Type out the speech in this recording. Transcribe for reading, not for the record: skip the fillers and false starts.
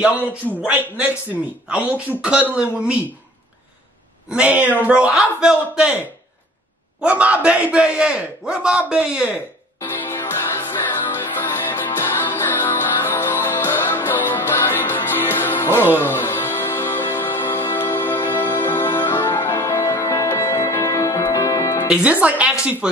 I want you right next to me. I want you cuddling with me. Man, bro, I felt that. Where my baby at? Where my baby at? Oh. Is this like actually for